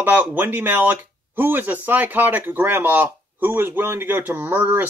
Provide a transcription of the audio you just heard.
About Wendie Malick, who is a psychotic grandma who is willing to go to murderous